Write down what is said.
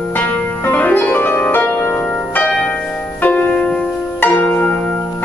(no speech)